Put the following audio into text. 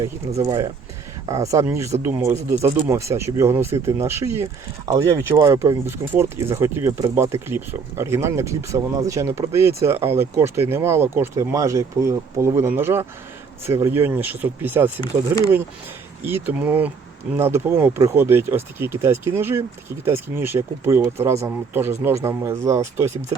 Як їх називає. А сам ніж задумався, щоб його носити на шиї, але я відчуваю певний дискомфорт і захотів я придбати кліпсу. Оригінальна кліпса, вона, звичайно, продається, але коштує немало, коштує майже як половина ножа. Це в районі 650-700 гривень. І тому на допомогу приходять ось такі китайські ножі. Такий китайський ніж я купив от разом теж з ножнами за 170.